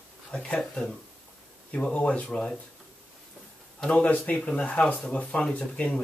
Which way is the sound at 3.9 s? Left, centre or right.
Left.